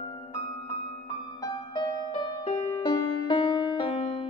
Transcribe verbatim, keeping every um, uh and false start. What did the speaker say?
(no speech)